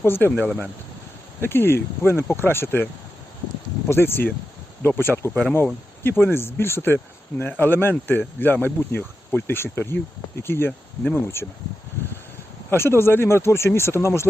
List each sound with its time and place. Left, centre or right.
0.0 s speech: left
3.8 s speech: left
10.7 s speech: centre
12.7 s speech: left